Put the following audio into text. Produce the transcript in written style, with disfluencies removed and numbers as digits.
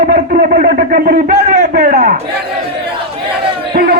ಬರ್ತಿರುವ Baldota company ಬೇಡವೇ ಬೇಡ.